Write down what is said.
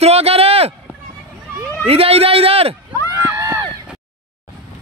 Throw कर, इधर इधर इधर।